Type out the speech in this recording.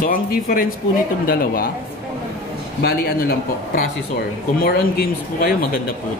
So, ang difference po nitong dalawa, bali ano lang po, processor. Kung more on games po kayo, maganda po.